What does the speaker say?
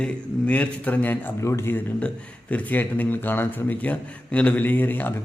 നേർചിത്രം ഞാൻ അപ്ലോഡ് ചെയ്തിട്ടുണ്ട്. തീർച്ചയായിട്ടും നിങ്ങൾ കാണാൻ ശ്രമിക്കുക. നിങ്ങളുടെ വിലയേറിയ അഭിപ്രായം.